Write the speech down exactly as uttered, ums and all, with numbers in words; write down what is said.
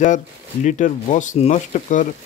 Litre wash नष्ट कर।